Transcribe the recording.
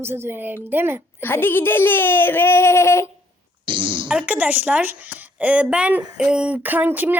Dönelim, değil mi? Hadi gidelim. Arkadaşlar, ben kankimle